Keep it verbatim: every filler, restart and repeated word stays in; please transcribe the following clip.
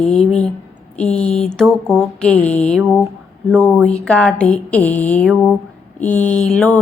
ઈ ધોકો કેવો, લોહી કાઢે એવો, ઈ.